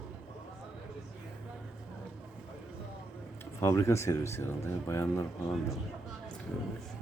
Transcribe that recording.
Fabrika servisi herhalde. Bayanlar falan da var. Evet.